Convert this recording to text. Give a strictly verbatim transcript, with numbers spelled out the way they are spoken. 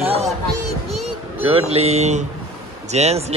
Goodly Jens.